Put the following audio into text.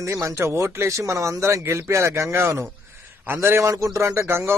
మంచిగా ఓట్లేసి మనం అందరం గెలిపియాలి గంగవ్వను. అందరు ఏమనుకుంటారు అంటే గంగవ్వ.